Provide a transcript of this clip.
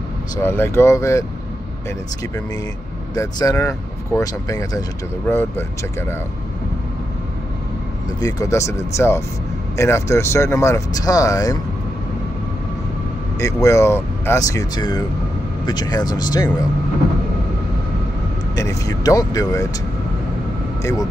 So I let go of it and it's keeping me dead center. Of course, I'm paying attention to the road, but check it out. The vehicle does it itself. And after a certain amount of time, it will ask you to put your hands on the steering wheel. And if you don't do it, it will